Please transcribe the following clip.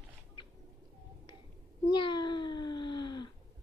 Nya.